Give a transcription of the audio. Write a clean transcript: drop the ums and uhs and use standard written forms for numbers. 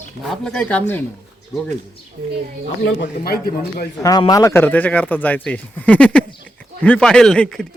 मग आपलं काही काम नाही ना दोघांचं, आपल्याला फक्त माहिती म्हणून जायचं. हा, मला खरं त्याच्याकरता जायचंय, मी पाहिलं नाही कधी.